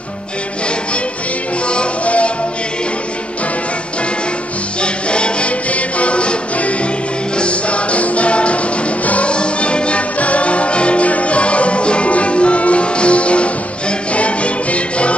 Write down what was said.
Them heavy people help me. Them heavy people hit me. The sun rolling and rolling and rolling. Them heavy people.